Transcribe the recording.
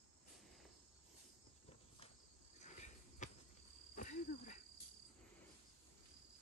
Добре.